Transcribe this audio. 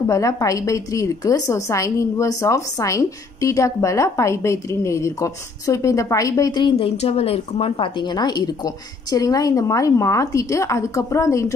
பதிலாக pi by 3 இருக்குது. So sine inverse of sine டீட்டாக்கு பதிலாக பை பை 3ன்னு எழுதியிருக்கோம். ஸோ இப்போ இந்த பை பை 3 இந்த இன்டர்வல் இருக்குமான்னு பார்த்தீங்கன்னா இருக்கும். சரிங்களா? இந்த மாதிரி மாற்றிட்டு அதுக்கப்புறம் அந்த.